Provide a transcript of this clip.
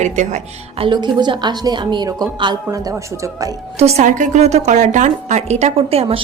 বাড়িতে হয়। আর লক্ষ্মী পূজা আসলে আমি এরকম আলপনা দেওয়ার সুযোগ পাই। তো সার্কেলগুলো তো করা ডান, আর এটা করতে আমার।